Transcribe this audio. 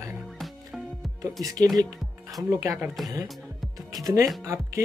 तो इसके लिए हम लोग क्या करते हैं, तो कितने आपके।